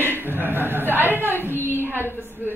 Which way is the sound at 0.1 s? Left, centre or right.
Right.